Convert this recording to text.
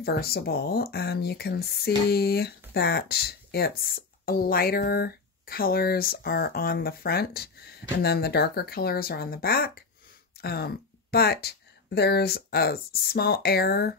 Versible. You can see that its lighter colors are on the front and then the darker colors are on the back. But there's a small error.